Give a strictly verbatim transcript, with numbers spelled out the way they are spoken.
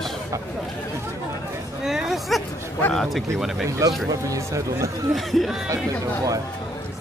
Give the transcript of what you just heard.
I think he want to make He loves history. rubbing his head on the. I don't know why.